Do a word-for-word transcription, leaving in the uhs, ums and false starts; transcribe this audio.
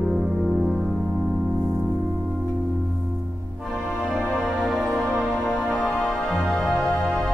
(no speech)